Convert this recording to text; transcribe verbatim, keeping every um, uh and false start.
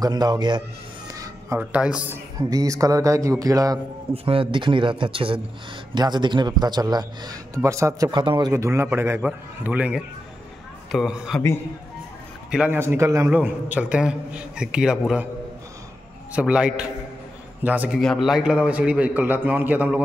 गंदा हो गया है। और टाइल्स भी इस कलर का है कि वो कीड़ा उसमें दिख नहीं रहते अच्छे से, ध्यान से देखने पे पता चल रहा है। तो बरसात जब ख़त्म होगा उसको धुलना पड़ेगा, एक बार धुलेंगे। तो अभी फ़िलहाल यहाँ से निकल रहे हैं हम लोग, चलते हैं। कीड़ा पूरा सब लाइट जहाँ से, क्योंकि यहाँ पे लाइट लगा हुआ है सीढ़ी पे, कल रात में ऑन किया था हम लोगों।